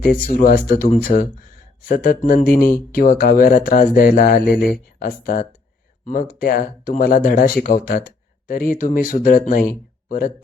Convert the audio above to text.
तेच सुरू असतं तुमचं. सतत नंदिनी किंवा काव्याला त्रास द्यायला आलेले असतात. मग त्या तुम्हाला धडा शिकवतात, तरीही तुम्ही सुधरत नाही. परत.